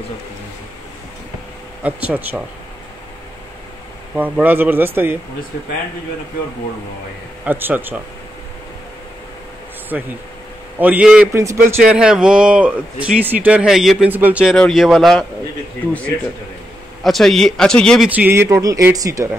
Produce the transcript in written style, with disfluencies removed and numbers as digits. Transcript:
अच्छा अच्छा, वाह, बड़ा ज़बरदस्त है ये। और इस पे पैंट भी जो है ना प्योर गोल्ड हुआ हुआ है। अच्छा अच्छा, सही। और ये प्रिंसिपल चेयर है, वो 3 सीटर है, ये प्रिंसिपल चेयर है और ये वाला 2 सीटर। अच्छा ये भी 3 है, ये टोटल 8 सीटर है।